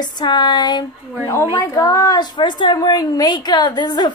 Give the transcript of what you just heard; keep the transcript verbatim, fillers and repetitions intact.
First time. Wearing oh my makeup. Gosh, first time wearing makeup. This is the